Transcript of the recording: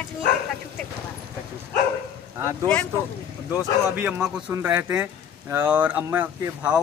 हाँ दोस्तों अभी अम्मा को सुन रहे थे और अम्मा के भाव।